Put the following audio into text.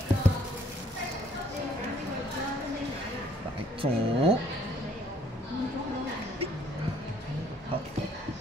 来左，好。